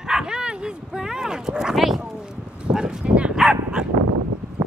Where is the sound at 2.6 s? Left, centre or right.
Centre.